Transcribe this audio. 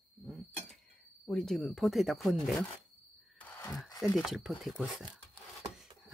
우리 지금 버터에다 구웠는데요. 샌드위치를 버터에 구웠어요.